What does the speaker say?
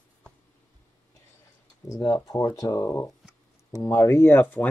He's got Porto Maria.